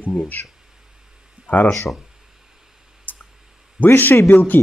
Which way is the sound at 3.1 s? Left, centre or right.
Left.